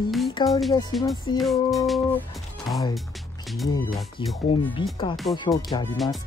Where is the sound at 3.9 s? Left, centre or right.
Centre.